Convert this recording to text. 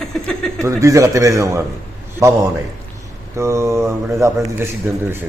তো দুই জায়গাতে বেরিয়ে যাবো আমি, বাবাও নাই। তো আমি বললাম যে আপনার দুইটা সিদ্ধান্ত হয়েছে।